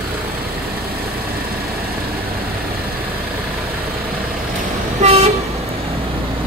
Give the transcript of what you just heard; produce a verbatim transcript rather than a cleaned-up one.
(no speech)